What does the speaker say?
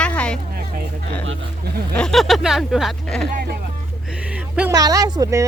ใคร หน้าใครสักที หน้าพิวัตร เพิ่งมาล่าสุดเลย.